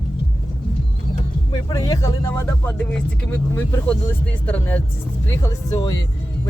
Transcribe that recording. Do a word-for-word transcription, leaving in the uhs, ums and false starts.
Ми приїхали на водопад, дивись, тільки ми, ми приходили з тієї сторони, а ці- приїхали з цієї. Ми